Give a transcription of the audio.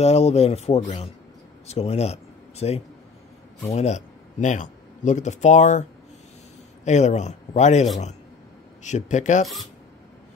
That elevator in the foreground. It's going up. See? Going up. Now, look at the far aileron, right aileron. Should pick up.